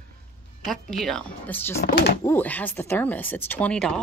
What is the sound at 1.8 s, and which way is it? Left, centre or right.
Speech, left.